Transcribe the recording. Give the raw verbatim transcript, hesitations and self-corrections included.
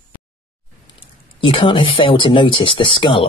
You can't have failed to notice the skull.